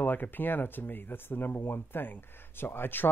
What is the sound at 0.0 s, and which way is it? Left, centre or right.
Speech, left.